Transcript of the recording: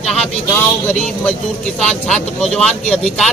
जहां भी गांव, गरीब, मजदूर, किसान, छात्र, नौजवान के अधिकार।